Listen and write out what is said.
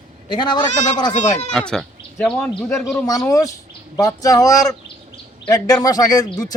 এখানে আবার একটা ব্যাপার আছে ভাই। আচ্ছা। যেমন দুধের গরু মানুষ বাচ্চা হওয়ার 1-1.5 মাস আগে দুধ।